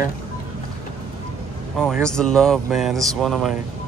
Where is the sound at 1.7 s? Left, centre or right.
Centre.